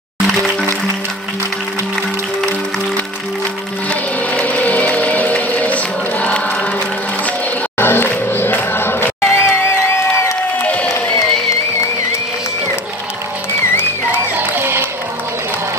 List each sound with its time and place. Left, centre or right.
3.9 s music: left
6.2 s choir: left
7.8 s music: left
9.3 s music: left
10.6 s a sound: left
14.3 s music: right